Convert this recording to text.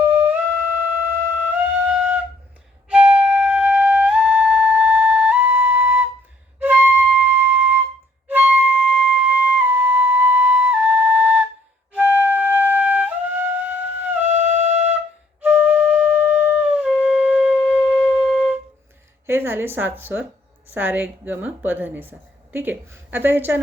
हे झाले 7 स्वर, सारे गम प ध नि सा. ठीक आहे. आता ह्याच्या